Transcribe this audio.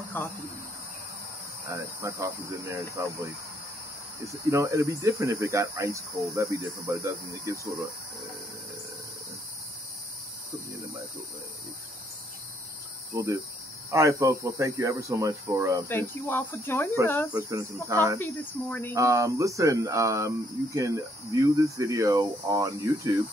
Coffee. All right, my coffee's in there. It's probably, it's, you know, it'd be different if it got ice cold. That'd be different, but it doesn't. It gets sort of, put me in the microwave. We'll do. All right, folks. Well, thank you ever so much for Thank you all for joining us for spending some time. for coffee this morning. Listen, you can view this video on YouTube.